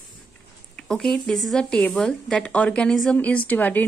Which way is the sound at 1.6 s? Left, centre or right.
Centre.